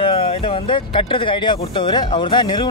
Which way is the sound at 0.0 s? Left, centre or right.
Centre.